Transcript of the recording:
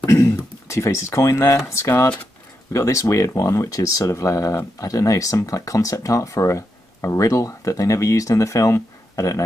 Two-Face's coin there, scarred. We've got this weird one, which is sort of like, I don't know, some like concept art for a riddle that they never used in the film. I don't know.